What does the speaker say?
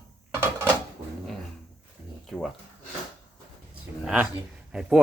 จวด ชิม นะ ให้พวก